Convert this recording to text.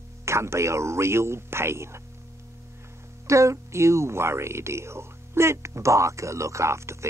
Can be a real pain. Don't you worry, Deal. Let Barker look after things.